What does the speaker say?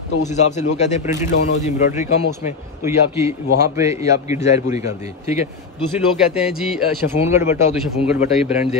तो उस हिसाब से लोग कहते हैं प्रिंटेड लॉन हो जी, एम्ब्रॉयडरी कम हो उसमें, तो ये आपकी वहाँ पे ये आपकी डिज़ायर पूरी कर दी, ठीक है। दूसरी लोग कहते हैं जी शफून का दुपट्टा हो, तो शफून का दुपट्टा ये ब्रांड दे।